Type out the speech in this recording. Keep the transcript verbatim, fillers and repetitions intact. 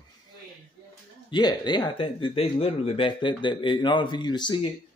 Yeah, they out there. They literally back that, that in order for you to see it,